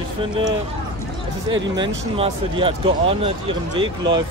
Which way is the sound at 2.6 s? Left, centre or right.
Centre.